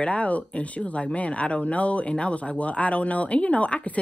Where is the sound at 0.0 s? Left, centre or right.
Left.